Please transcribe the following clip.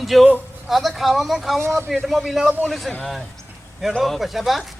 જેવો. આ તો ખાવામાં ખાવામાં પેટમાં બિલાડો બોલે છે. હેડો પછાબા.